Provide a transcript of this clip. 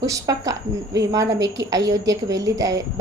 పుష్పక విమానం ఎక్కి అయోధ్యకు వెళ్ళి.